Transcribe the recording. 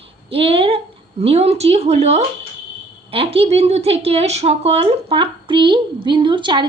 এর নিয়মটি হলো একই বিন্দু থেকে সকল পাপড়ি বিন্দুর চারিদিকে।